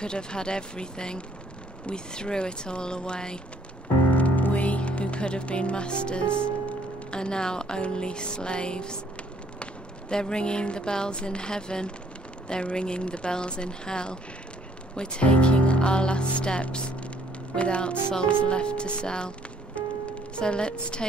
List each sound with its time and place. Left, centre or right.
0.0 s speech: left
4.1 s music: left; by 7.8 s centre
7.8 s speech: left